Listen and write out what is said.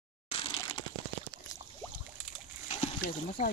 这怎么晒？